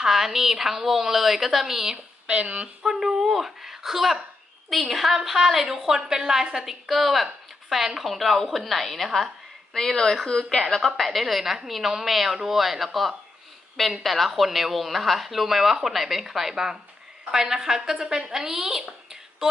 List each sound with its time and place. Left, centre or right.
0.0 s a woman's voice: centre
2.2 s speech: right
2.8 s a woman's voice: centre
9.7 s a woman's voice: centre
10.6 s a woman's voice: centre
11.0 s a woman's voice: centre